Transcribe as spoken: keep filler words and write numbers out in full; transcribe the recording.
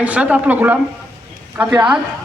सत आपलं गुलाम का ते आज.